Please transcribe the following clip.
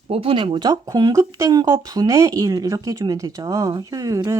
뭐 분의 뭐죠? 공급된 거 분의 1 이렇게 해주면 되죠. 효율은.